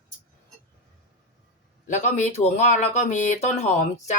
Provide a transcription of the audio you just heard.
แล้วก็มีถั่วงอกแล้วก็มีต้นหอมจ้า